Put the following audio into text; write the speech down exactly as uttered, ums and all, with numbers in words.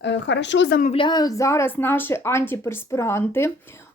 Е, Хорошо замовляють зараз наші антиперспіранти.